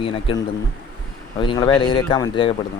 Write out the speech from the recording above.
മീനൊക്കെ ഉണ്ടെന്ന്. അപ്പോൾ നിങ്ങളെ വില കമൻറ്റ് രേഖപ്പെടുത്തണം.